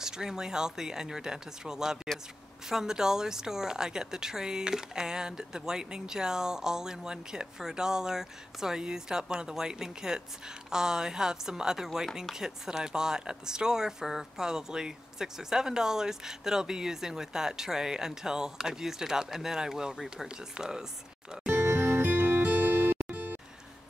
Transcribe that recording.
Extremely healthy, and your dentist will love you. From the dollar store, I get the tray and the whitening gel all in one kit for $1. So I used up one of the whitening kits. I have some other whitening kits that I bought at the store for probably $6 or $7 that I'll be using with that tray until I've used it up, and then I will repurchase those.